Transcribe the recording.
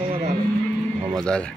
Мухаммад Али.